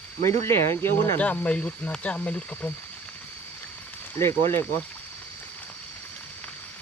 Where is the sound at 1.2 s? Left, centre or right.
Left.